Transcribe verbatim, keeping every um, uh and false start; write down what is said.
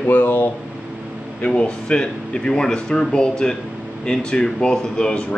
Will it will fit if you wanted to through bolt it into both of those.